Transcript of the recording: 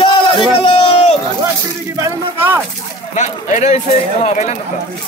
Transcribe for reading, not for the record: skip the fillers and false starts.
না, এটা হইছে, হ্যাঁ, বাইলান।